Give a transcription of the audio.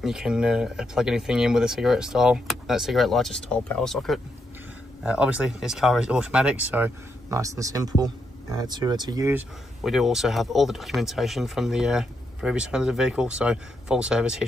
You can plug anything in with a cigarette lighter style power socket. Obviously, this car is automatic, so nice and simple to use. We do also have all the documentation from the previous owner of the vehicle, so full service history.